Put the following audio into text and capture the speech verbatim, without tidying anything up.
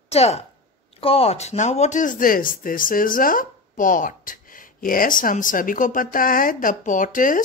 T. Cot. Now what is this? This is a pot. Yes, हम सभी को पता है the pot is.